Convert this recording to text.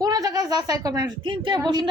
কোনো জায়গায় যাচাই করবেন না। কিনতে বসুন্ধরা।